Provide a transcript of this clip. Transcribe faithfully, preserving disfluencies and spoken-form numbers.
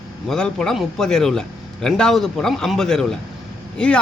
முதல் புடம் முப்பது எருவில், ரெண்டாவது புடம் ஐம்பது எருவில். இது.